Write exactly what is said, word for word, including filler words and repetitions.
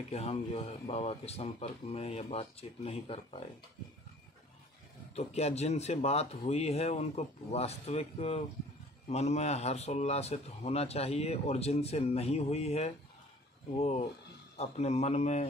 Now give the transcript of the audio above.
कि हम जो है बाबा के संपर्क में या बातचीत नहीं कर पाए। तो क्या जिनसे बात हुई है उनको वास्तविक मन में हर्षोल्लासित होना चाहिए, और जिनसे नहीं हुई है वो अपने मन में।